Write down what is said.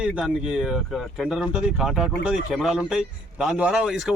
దానికి టెండర్ ఉంటుంది, కాంట్రాక్ట్ ఉంటుంది, కెమెరాలు ఉంటాయి. దాని ద్వారా ఇసుక.